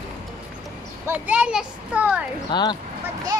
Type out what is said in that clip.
Padela Store. Ha? Padela.